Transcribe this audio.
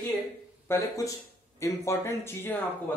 ये पहले कुछ इंपॉर्टेंट चीजें आपको।